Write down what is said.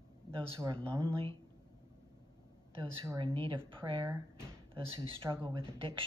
Those who are lonely, those who are in need of prayer, those who struggle with addiction.